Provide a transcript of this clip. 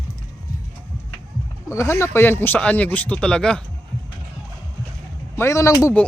Maghanap pa yan kung saan niya gusto talaga. Mayroon ng bubong.